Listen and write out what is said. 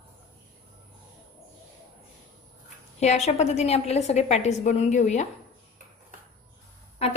हे अशा पद्धतीने आपल्याला सगळे पॅटीस बनवून घेऊया. आता.